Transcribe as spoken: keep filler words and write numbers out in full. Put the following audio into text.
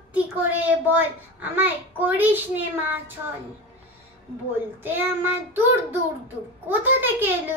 সত্যি করে বল, আমায় করিস নে মা ছল। বলতে আমার দূর দূর দূর, কোথা থেকে এলো?